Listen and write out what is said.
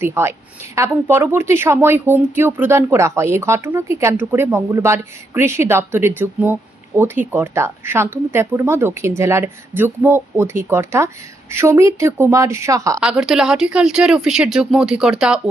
হয় এবং পরবর্তী সময় হুমকিও প্রদান করা হয়। এই ঘটনাকে কেন্দ্র করে মঙ্গলবার কৃষি দপ্তরের যুগ্ম অধিকর্তা শান্তনু দেববর্মা, দক্ষিণ জেলার যুগ্ম অধিকর্তা সমিত কুমার সাহা, আগরতলা হর্টিকালচার অফিসের যুগ্ম অধিকর্তা।